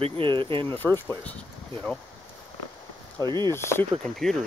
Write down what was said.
in the first place, you know. Like these supercomputers.